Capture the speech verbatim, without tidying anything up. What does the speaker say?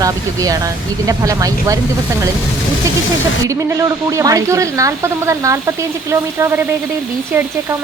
പ്രാപിക്കുകയാണ്. ഇതിന്റെ ഫലമായി വരും ദിവസങ്ങളിൽ ഉച്ചയ്ക്ക് ശേഷം ഇടിമിന്നലോട് കൂടിയ മണിക്കൂറിൽ നാൽപ്പത് മുതൽ നാൽപ്പത്തിയഞ്ച് കിലോമീറ്റർ വരെ വേഗതയിൽ വീശിയടിച്ചേക്കാവുന്ന.